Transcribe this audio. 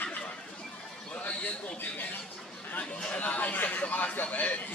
无啦，伊咧固定的。